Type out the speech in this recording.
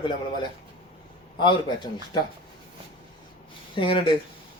നമ്മൾ മല ആ ഒരു പാറ്റേൺ ഇഷ്ടാ. എങ്ങനെയുണ്ട്?